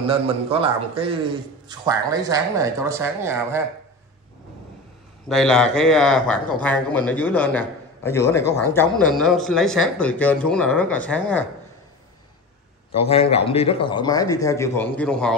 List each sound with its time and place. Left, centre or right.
0.0 s speech: centre
5.3 s speech: centre
12.9 s a man's voice: centre